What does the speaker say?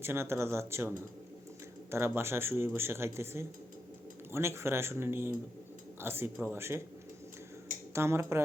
না, তারা যাচ্ছেও না, তারা বাসায় শুয়ে বসে খাইতেছে। অনেক ফেরাশুনি নিয়ে আসি প্রবাসে। তো আমার প্রায়।